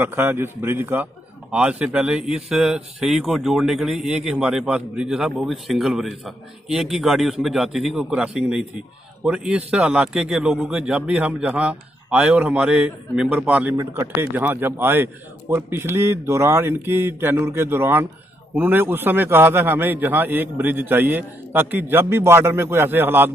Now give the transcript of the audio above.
रखा है जिस ब्रिज का, आज से पहले इस सई को जोड़ने के लिए एक ही हमारे पास ब्रिज था, वो भी सिंगल ब्रिज था, एक ही गाड़ी उसमें जाती थी, कोई क्रॉसिंग नहीं थी। और इस इलाके के लोगों के जब भी हम जहां आए और हमारे मेंबर पार्लियामेंट इकट्ठे जहां जब आए और पिछली दौरान इनकी टेन्योर के दौरान उन्होंने उस समय कहा था हमें जहां एक ब्रिज चाहिए ताकि जब भी बॉर्डर में कोई ऐसे हालात।